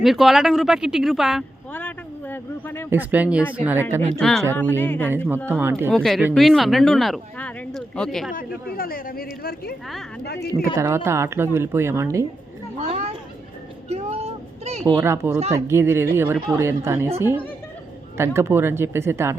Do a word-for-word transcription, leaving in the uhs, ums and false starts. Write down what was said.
మీరు కోలాటం గ్రూపా, కిట్టి గ్రూపా? కోలాటం గ్రూప్ అనే. ఎక్స్ప్లెయిన్ చేస్తున్నారు, ఎక్కడి నుంచి వచ్చారు, ఏంటి అనేసి మొత్తం aunty explain okay, two in one రెండు ఉన్నారు. రెండు. ఓకే. ఇంకా తర్వాత ఆటలోకి వెళ్ళిపోయామండి. పోరా పోరు తగ్గేది లేదు, ఎవరి పోరు ఎంత అనేసి, తగ్గపోరు అని చెప్పేసి అయితే ఆట.